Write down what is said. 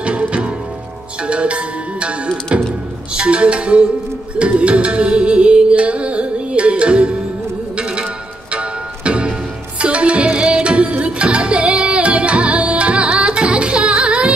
知らずに白濃くよみがえる。そびえる壁が高い。